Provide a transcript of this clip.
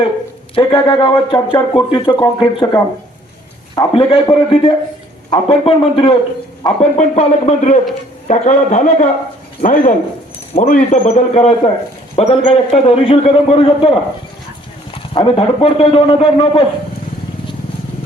एका एका गावात 4-4 कोटीचं कॉन्क्रीटचं काम. आपले काही परिस्थिती आहे? आपण पण मंत्री होत, आपण पण पालकमंत्री होत. त्या काळात झालं का? नाही झालं. म्हणून इथं बदल करायचा आहे. बदल काय एकटा धैर्यशील कदम करू शकतो का? आम्ही धडपडतोय 2009 पासून.